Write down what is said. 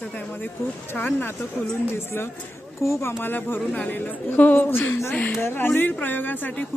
त्यामध्ये खूप छान नातं खुलून दिसलं, खूप आम्हाला भरून आलेलं, खूप खूप सुंदर. पुढील प्रयोगासाठी.